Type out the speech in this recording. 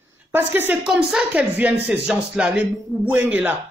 Parce que c'est comme ça qu'elles viennent, ces gens-là, les Bouengela.